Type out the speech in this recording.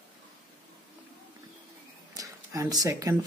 And second